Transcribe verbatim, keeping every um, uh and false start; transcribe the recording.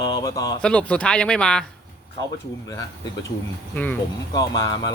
อบต สรุปสุดท้ายยังไม่มา เขาประชุมนะฮะติดประชุม อืม ผมก็มามา